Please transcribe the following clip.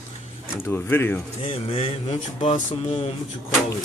And do a video. Damn, man. Won't you buy some, what you call it?